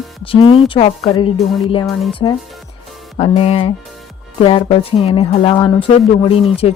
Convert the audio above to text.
ઝીણી ચોપ કરેલી ડુંગળી લેવાની છે અને ત્યાર પછી એને હલાવવાનું છે. ડુંગળી નીચે.